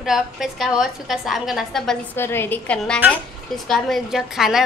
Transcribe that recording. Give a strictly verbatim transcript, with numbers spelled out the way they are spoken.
इसका हो चुका शाम का नाश्ता, बस इसको रेडी करना है। इसको हमें जो खाना।